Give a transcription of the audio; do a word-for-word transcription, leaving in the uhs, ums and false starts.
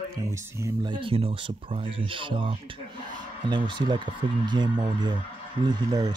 And we see him like, you know, surprised and shocked. And then we see like a freaking game mode here. Really hilarious.